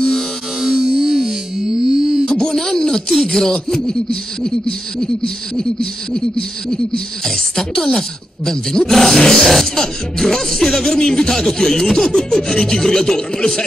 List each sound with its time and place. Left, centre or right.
0.6 s music: centre
1.8 s wail: centre
2.3 s a sound: centre
3.3 s speech: centre
7.2 s speech: centre